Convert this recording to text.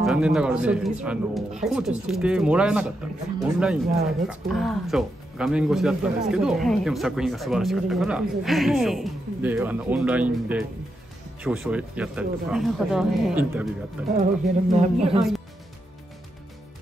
残念ながらね、高知に来てもらえなかったんです。オンラインで参加。そう、画面越しだったんですけど、でも作品が素晴らしかったから優勝で、オンラインで表彰やったりとか、インタビューやったりとか。